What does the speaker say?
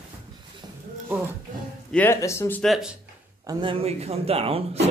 Oh, yeah, there's some steps. And then we come down.